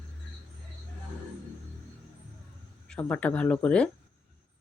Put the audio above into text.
সম্বারটা ভালো করে।